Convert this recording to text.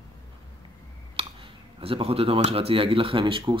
אז זה פחות או יותר מה שרציתי להגיד לכם, יש קורס.